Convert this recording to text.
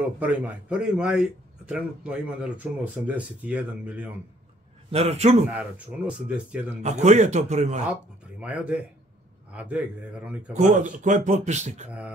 Prvi maj. Prvi maj trenutno ima na računu 81 milion. Na računu? Na računu 81 milion. A koji je to Prvi maj? A, Prvi maj AD. AD, gde je Veronika Barać. Ko je potpisnik?